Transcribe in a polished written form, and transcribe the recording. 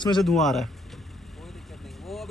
इसमें से धुआं आ रहा है। कोई दिक्कत नहीं, वो।